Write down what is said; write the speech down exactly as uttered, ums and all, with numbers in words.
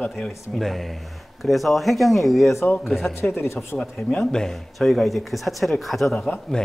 되어 있습니다. 네. 그래서 해경에 의해서 그 네. 사체들이 접수가 되면 네. 저희가 이제 그 사체를 가져다가 네.